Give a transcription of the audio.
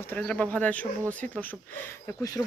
Треба вгадати, щоб було світло, щоб якусь роботу.